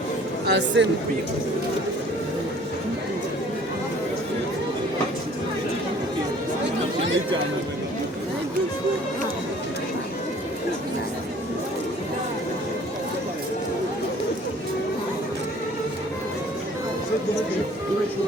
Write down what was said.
А син.